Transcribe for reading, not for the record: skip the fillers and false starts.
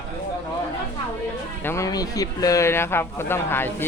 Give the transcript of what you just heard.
ยังไม่มีคลิปเลยนะครับ ก็ต้องถ่ายคลิป